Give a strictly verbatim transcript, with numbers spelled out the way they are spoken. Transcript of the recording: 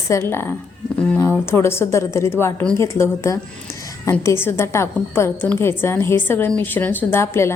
मिक्सरला थोडंसं दरदरीत वाटून घेतलं होतं आणि ते सुद्धा टाकून परतून घ्यायचं. आणि हे सगळं मिश्रणसुद्धा आपल्याला.